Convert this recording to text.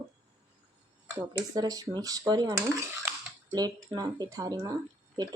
તો આપણે સરસ મિક્સ કરી અને પ્લેટમાં કે થાળીમાં.